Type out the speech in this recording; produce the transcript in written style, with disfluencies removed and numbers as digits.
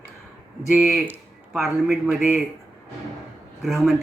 जे पार्लमेंटमध्ये गृहमंत्री.